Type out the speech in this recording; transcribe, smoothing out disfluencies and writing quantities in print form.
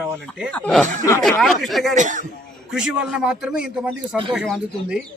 రావాలంటే రామకృష్ణ గారి కృషి వలన మాత్రమే ఇంతమందికి సంతోషం అందుతుంది.